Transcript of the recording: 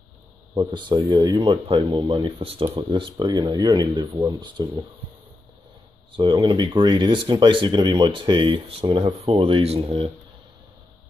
Like I say, yeah, you might pay more money for stuff like this, but you know, you only live once, don't you? So I'm going to be greedy. This is basically going to be my tea, so I'm going to have 4 of these in here.